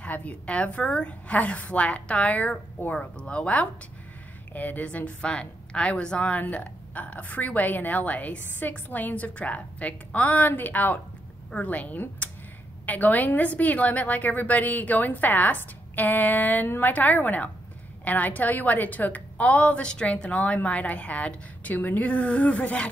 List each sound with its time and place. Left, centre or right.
0.0 s a woman's voice: left